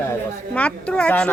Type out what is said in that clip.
মাত্র 100।